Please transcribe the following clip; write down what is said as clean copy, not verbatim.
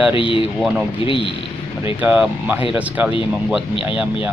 Dari Wonogiri. Mereka mahir sekali membuat mie ayam yang